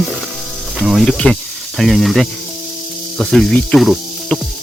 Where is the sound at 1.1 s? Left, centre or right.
Centre.